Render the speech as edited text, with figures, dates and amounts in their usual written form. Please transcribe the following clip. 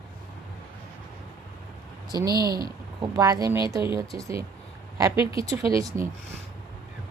চিনি, খুব বাজে মেয়ে তৈরি হচ্ছিস তুই। হ্যাপির কিছু ফেলিস নি।